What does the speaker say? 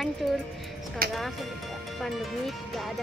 Hancur. Sekarang pandemi tidak ada.